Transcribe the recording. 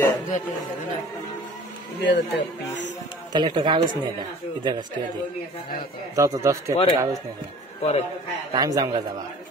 2000 টাকা পিস। তাহলে একটা কাগজ নিয়ে যা, ঈদের কাছ থেকে দিই। দাও তো 10 টাকা কাগজ নিয়ে যা। পরে। টাইম জামগা যাবা।